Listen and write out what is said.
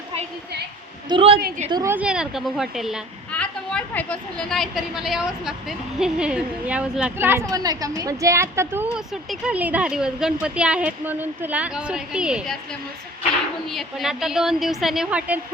5Gचं आहे. तू रोज येणार का मग हॉटेलला? आता वायफाय बसवलं नाही तरी मला यावंच लागतंय. यावंच लागतं. तुला असं म्हणणं आहे का मी? म्हणजे आता तू सुट्टी खाल्ली 10 दिवस, गणपती आहेत म्हणून तुला सुट्टी आहे. गौराई गणपती असल्यामुळे सुट्टी म्हणून येत नाही पण आता मी. 2 दिवसांनी हॉटेल.